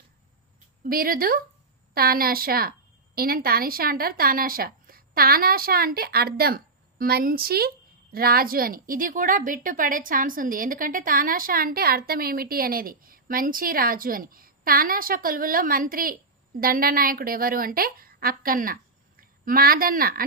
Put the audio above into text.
బిరుదు తానాషా. ఈయన తానిషా అంటారు, తానాషా. తానాషా అంటే అర్థం మంచి రాజు అని. ఇది కూడా బిట్టు పడే ఛాన్స్ ఉంది, ఎందుకంటే తానాషా అంటే అర్థం ఏమిటి అనేది మంచి రాజు అని. తానాషా కొలువులో మంత్రి దండనాయకుడు ఎవరు అంటే అక్కన్న. మాదన్న.